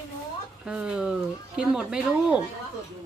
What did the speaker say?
เออ กินหมดไหมลูก